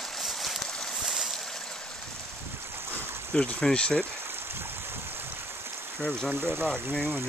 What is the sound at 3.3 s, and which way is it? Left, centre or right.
Speech, centre.